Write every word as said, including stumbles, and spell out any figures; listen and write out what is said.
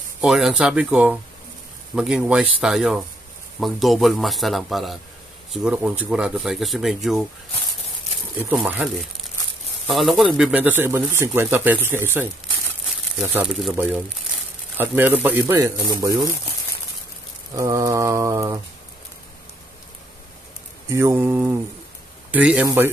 Or ang sabi ko, maging wise tayo. Mag-double mask na lang para siguro kung sigurado tayo. Kasi medyo ito mahal eh. Ang alam ko, nagbibenta sa iba nito, fifty pesos nga isa eh. Sinasabi ko na ba yon? At meron pa iba eh. Ano ba yun? Ah, uh, yung three M ba?